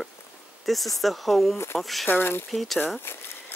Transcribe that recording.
This is the home of Sharon Peter.